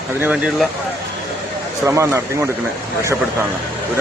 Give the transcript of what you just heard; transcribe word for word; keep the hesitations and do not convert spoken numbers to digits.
അതിനു വേണ്ടിയുള്ള ശ്രമം നടത്തിക്കൊണ്ടിരിക്കുന്നത് രക്ഷപ്പെടുത്താനുള്ള.